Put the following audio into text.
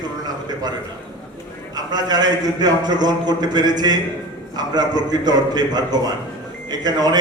তুলনা হতে পারে না। আমরা যারা এই যুদ্ধে অংশগ্রহণ করতে পেরেছি, আমরা প্রকৃত অর্থে ভাগ্যবান। এখানে অনেক।